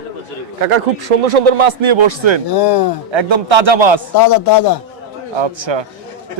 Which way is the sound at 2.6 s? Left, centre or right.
Left.